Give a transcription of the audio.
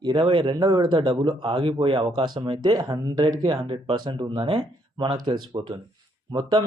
22వ విడత డబ్బులు ఆగిపోయే అవకాశం అయితే 100కి 100% ఉందని మనకు తెలిసిపోతుంది. మొత్తం.